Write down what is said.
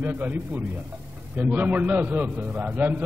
संध्याकाळी पूर्या. त्यांचं म्हणणं असं होतं, रागांचं.